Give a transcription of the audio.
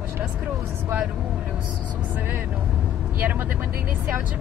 Mogi das Cruzes, Guarulhos, Suzano, e era uma demanda inicial de